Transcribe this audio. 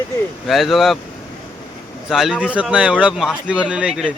Guys बघा, जाली दिसत नाही एवढा मासली भरलेली आहे इकडे.